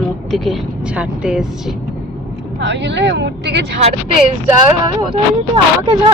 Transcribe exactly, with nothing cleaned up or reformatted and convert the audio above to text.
মূর্তিকে ছাড়তে এসছি। আমি বললাম মূর্তিকে ঝাড়তে এসছি, আর আমি কোথায় আমাকে।